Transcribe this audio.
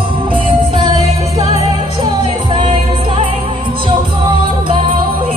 Biển xanh xanh trời xanh xanh cho con bao.